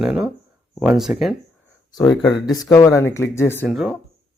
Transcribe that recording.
నేను 1 second. So ఇక్కడ discover అని క్లిక్ చేసిండ్రు.